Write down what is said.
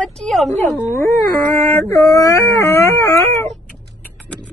Cium, cium.